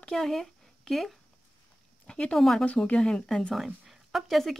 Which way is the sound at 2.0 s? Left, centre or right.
Centre.